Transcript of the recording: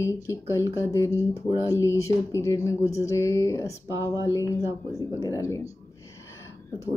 कि कल का दिन थोड़ा लीजर पीरियड में गुजरे, स्पा वाले, जाकूजी वगैरह लें और थोड़ा।